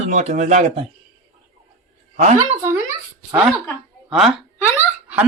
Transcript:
मोठ्या लागत नाही. हा. हाणू का? हाणू? हा? हाणू का? हा. हाणू? हा.